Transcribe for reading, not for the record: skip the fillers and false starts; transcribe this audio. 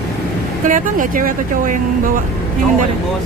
Kelihatan nggak cewek atau cowok yang bawa? Yang Cowok yang bawa.